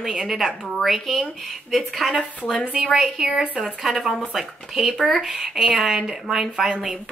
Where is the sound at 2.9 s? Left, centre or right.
Centre.